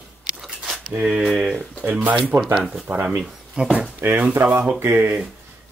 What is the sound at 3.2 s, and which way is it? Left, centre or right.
Speech, centre.